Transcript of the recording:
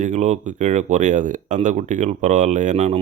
கிலோவுக்கு கீழே குறையாது. அந்த குட்டிகள் பரவாயில்ல. ஏன்னா நம்ம.